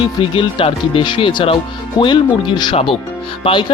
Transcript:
ফ্রিগেল, turkey দেশি, এছাড়াও কোয়েল মুরগির শাবক। পাইকারি।